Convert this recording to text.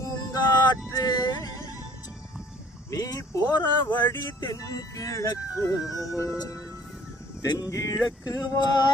பூங்காற்றே நீ போற வழி தென்கிழக்கோ தென்கிழக்கு.